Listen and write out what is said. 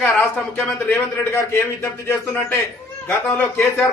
రాష్ట్ర ముఖ్యమంత్రి రేవంత్ రెడ్డి గారికి ఏం విజ్ఞప్తి చేస్తున్నంటే, గతంలో కేసీఆర్